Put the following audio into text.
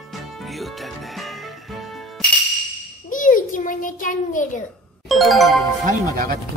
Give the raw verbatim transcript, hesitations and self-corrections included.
言うてんね。ビューいきものチャンネル。さんいまで上がってき